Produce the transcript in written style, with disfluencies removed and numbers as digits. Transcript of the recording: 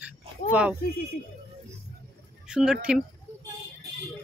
Wow, সুন্দর theme.